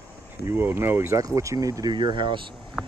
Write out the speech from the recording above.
You will know exactly what you need to do your house.